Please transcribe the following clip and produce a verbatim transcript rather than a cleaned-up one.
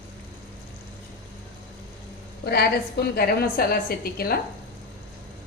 ஒரு அரை ஸ்பூன் கரம் மசாலா சேர்த்திக்கலாம்.